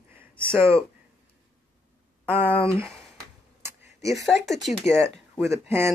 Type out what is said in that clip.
So the effect that you get with a pen